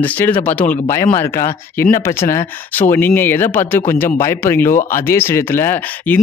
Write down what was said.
இந்த ஸ்டேடியத்தை பார்த்து உங்களுக்கு பயமாக இருக்கா? என்ன பிரச்சனை? ஸோ நீங்கள் எதை பார்த்து கொஞ்சம் பயப்படுறீங்களோ அதே ஸ்டேடியத்தில்.